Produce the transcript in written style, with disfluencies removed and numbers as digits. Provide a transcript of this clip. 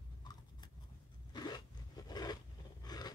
(no speech)